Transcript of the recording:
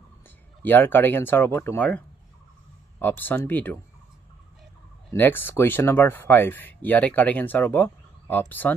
ইয়াৰ correct answer হ'ব তোমাৰ option বিটো। Next question number 5, ইয়াৰে কাৰেক্ট এনচাৰ হ'ব অপশ্যন।